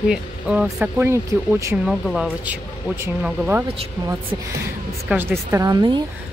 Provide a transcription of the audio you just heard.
В Сокольнике очень много лавочек. Очень много лавочек, молодцы. С каждой стороны.